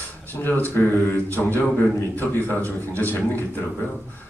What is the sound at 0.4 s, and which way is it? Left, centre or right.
Speech, left.